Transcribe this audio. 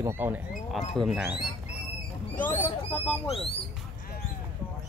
បងប្អូននេះអត់ធ្វើដំណើរ យកទៅបងមួយ។